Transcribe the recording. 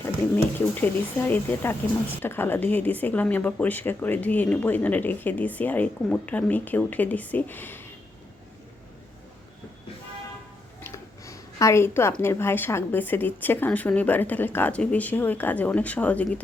মেয়েকে উঠে দিছে। আর এতে টাকি মাছটা খালা ধুয়ে দিছে, এগুলো আমি আবার পরিষ্কার করে ধুয়ে নেবো, এই জন্য রেখে দিছি। আর এই কুমড়টা মেখে উঠে দিছি। আর এই তো আপনার ভাই শাক বেছে দিচ্ছে, কারণ শনিবারে তাহলে কাজও বেশি হয়, কাজে অনেক সহযোগিতা।